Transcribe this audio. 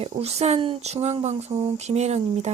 울산중앙방송 김혜련입니다.